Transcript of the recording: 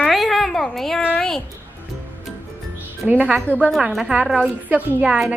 ห้ามบอกนะยาย อันนี้นะคะคือเบื้องหลังนะคะ เราหยิกเสื้อคุณยายนะ